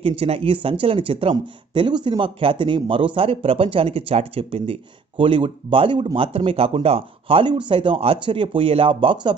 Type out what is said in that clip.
ఈ సంచలన చిత్రం తెలుగు సినిమా ఖ్యాతిని మరోసారి ప్రపంచానికి చాటి చెప్పింది. కోలీవుడ్, బాలీవుడ్ మాత్రమే కాకుండా హాలీవుడ్ సైతం ఆశ్చర్యపోయేలా బాక్స్.